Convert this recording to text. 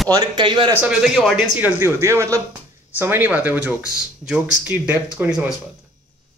और कई बार ऐसा भी होता है कि ऑडियंस की गलती होती है, मतलब समझ नहीं पाते वो जोक्स की डेप्थ को नहीं समझ पाते।